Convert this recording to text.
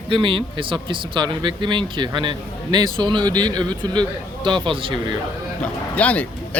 Beklemeyin. Hesap kesim tarihini beklemeyin ki. Hani neyse onu ödeyin, öbür türlü daha fazla çeviriyor. Yani.